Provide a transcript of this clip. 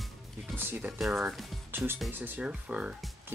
You can see that there are two spaces here for